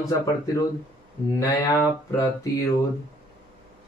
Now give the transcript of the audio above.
सा प्रतिरोध? नया प्रतिरोध।